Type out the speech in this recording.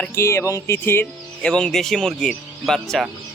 Turkey এবং তিথির এবং দেশি মুরগির বাচ্চা।